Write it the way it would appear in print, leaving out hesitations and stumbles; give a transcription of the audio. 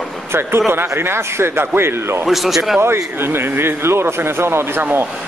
Cioè tutto rinasce da quello, che poi loro se ne sono, diciamo,